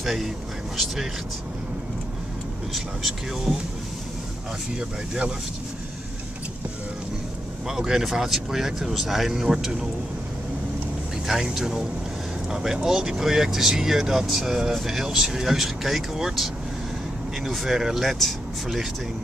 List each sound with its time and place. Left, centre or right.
0.0 s speech: centre
2.7 s speech: centre
4.7 s speech: centre
7.6 s speech: centre
11.2 s speech: centre
17.5 s speech: centre